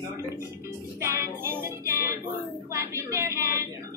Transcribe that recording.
Fans in the stands, clapping their hands.